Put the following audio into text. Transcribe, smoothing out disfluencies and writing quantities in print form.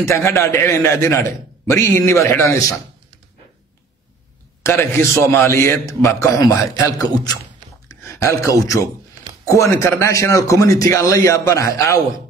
Intaan ka dhaadhicinaynaa dinadhe maryihiinnii baad xidhanaysaan. Qarankii Soomaaliyeed baan ka xumahay halka uu joogo. Kuwan international communitygaan la yaabanahay aawe.